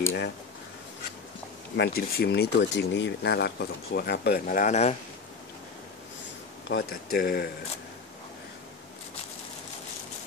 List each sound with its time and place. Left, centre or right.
0.0 s a sound: left
1.8 s speech: left
6.8 s speech: left